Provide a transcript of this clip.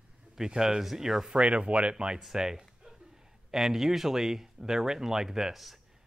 because you're afraid of what it might say. And usually they're written like this.